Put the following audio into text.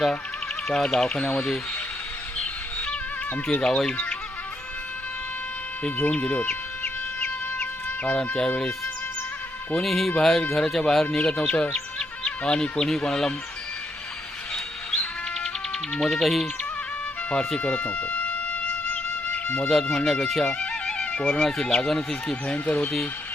त्या दवाखान्यामध्ये आमचे जावई हे घेऊन गेले होते, कारण त्यावेळेस कोणीही बाहेर घराच्या बाहेर निघत नव्हतं आणि कोणीही कोणाला मदतही फारशी करत नव्हतं. मदत म्हणण्यापेक्षा कोरोनाची लागणच इतकी भयंकर होती.